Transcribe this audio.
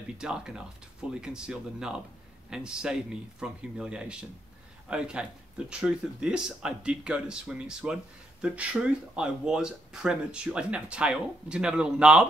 Be dark enough to fully conceal the nub and save me from humiliation. Okay, the truth of this, I did go to swimming squad. The truth, I was premature. I didn't have a tail, I didn't have a little nub.